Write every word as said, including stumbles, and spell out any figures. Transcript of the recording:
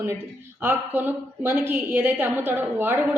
ఆ కొను మనకి ఏదైతే అమ్ముతాడో వాడు కూడా.